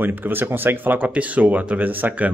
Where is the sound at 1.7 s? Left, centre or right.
Right.